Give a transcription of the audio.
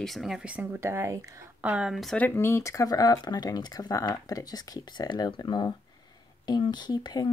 Do something every single day. So I don't need to cover it up and I don't need to cover that up, but it just keeps it a little bit more in keeping.